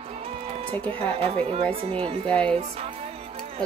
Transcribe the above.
Take it however it resonates, you guys.